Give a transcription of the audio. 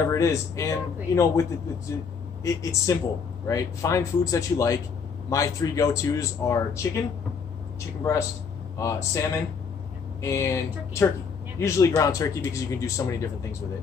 It is. And, you know, with it's simple, right? Find foods that you like. My three go-tos are chicken, chicken breast, salmon, and turkey. Yeah. Usually ground turkey because you can do so many different things with it.